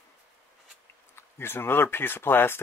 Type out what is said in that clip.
Use another piece of plastic.